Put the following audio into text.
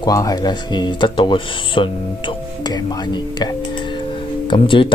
關係咧，而得到佢迅速嘅蔓延嘅。咁至於